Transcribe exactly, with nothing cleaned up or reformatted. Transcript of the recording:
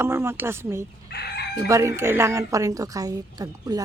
Summer, mga classmate, iba rin, kailangan pa rin to kahit tag-ulan.